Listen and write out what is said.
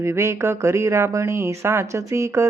विवेक करी राबणे साचची.